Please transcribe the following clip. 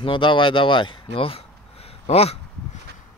Ну давай, давай. Ну. О!